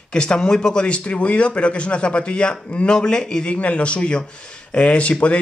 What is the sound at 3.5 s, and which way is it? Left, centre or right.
Speech, left.